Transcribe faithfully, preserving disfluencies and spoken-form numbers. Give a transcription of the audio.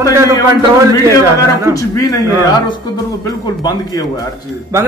उनका तो control media वगैरह कुछ भी नहीं है यार, उसको तो बिल्कुल बंद किया हुआ है हर चीज।